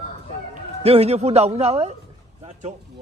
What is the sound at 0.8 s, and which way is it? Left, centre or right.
A man's voice, right.